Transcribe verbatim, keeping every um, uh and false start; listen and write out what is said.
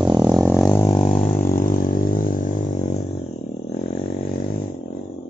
(no speech)